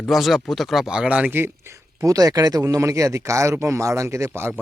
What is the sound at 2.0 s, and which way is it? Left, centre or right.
Speech, right.